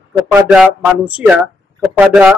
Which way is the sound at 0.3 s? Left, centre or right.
Centre.